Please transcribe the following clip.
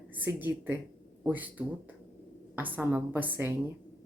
Сидіти ось тут, а саме в басейні.